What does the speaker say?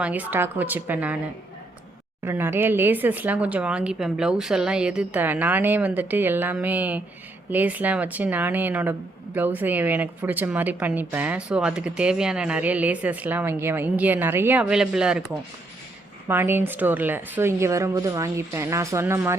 வாங்கி ஸ்டாக் வச்சுப்பேன் நான். அப்புறம் நிறைய லேசஸ்லாம் கொஞ்சம் வாங்கிப்பேன். ப்ளவுஸ் எல்லாம் எது நானே வந்துட்டு எல்லாமே லேஸ்லாம் வச்சு நானே என்னோடய ப்ளவுஸை எனக்கு பிடிச்ச மாதிரி பண்ணிப்பேன். ஸோ அதுக்கு தேவையான நிறைய லேசஸ்லாம் வாங்கி இங்கே நிறைய அவைலபிளாக இருக்கும் பாண்டியன் ஸ்டோரில். ஸோ இங்கே வரும்போது வாங்கிப்பேன். நான் சொன்ன மாதிரி.